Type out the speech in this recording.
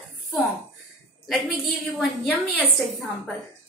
form. Let me give you one yummiest example.